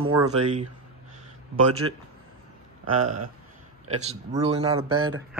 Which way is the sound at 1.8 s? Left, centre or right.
Right.